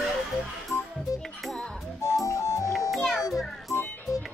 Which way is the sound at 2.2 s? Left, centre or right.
Left.